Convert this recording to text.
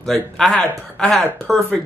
Like, I had perfect